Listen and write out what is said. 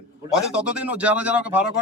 অতএব ততদিন যারা যারা ওকে ভাড়া।